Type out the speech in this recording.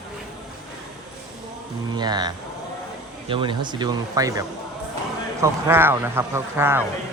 เนี่ย เดี๋ยววันนี้เขาสิดูไฟแบบ คร่าวๆนะครับคร่าวๆ